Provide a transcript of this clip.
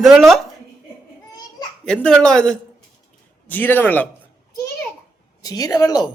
എന്ത് വെള്ളമാ? എന്ത് വെള്ളമാ ഇത്? ജീരക വെള്ളം. ചീര വെള്ളമോ?